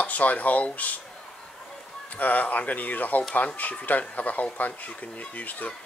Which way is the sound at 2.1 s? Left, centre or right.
Left.